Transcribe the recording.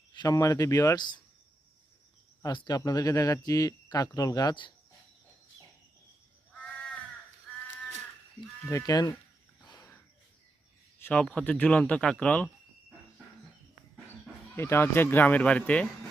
সম্মানিত ভিউয়ার্স, আজকে আপনাদেরকে দেখাচ্ছি কাঁকরোল গাছ। দেখেন সব হচ্ছে ঝুলন্ত কাঁকরোল। এটা হচ্ছে গ্রামের বাড়িতে।